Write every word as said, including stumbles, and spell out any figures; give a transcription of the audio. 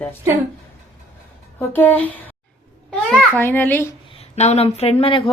Okay, so finally ನಾವು ನಮ್ಮ friend ಮನೆಗೆ.